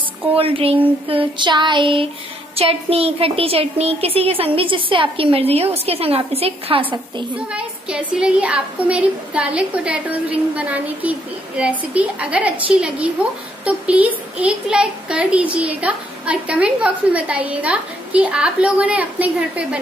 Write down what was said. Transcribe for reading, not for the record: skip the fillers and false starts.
Cold drink, चाय, चटनी, खट्टी चटनी, किसी के संग भी जिससे आपकी मर्जी हो उसके संग आप इसे खा सकते हैं। तो गाइस, कैसी लगी आपको मेरी garlic potatoes ring बनाने की रेसिपी? अगर अच्छी लगी हो तो प्लीज एक लाइक कर दीजिएगा और कमेंट बॉक्स में बताइएगा कि आप लोगों ने अपने घर पे।